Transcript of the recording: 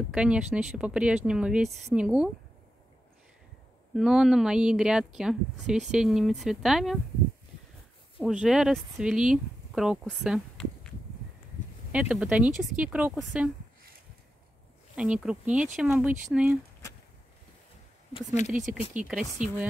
Конечно, еще по-прежнему весь в снегу, но на моей грядке с весенними цветами уже расцвели крокусы. Это ботанические крокусы. Они крупнее, чем обычные. Посмотрите, какие красивые.